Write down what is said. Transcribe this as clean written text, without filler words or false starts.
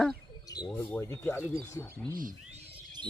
ওইদিকে আলু বেশি।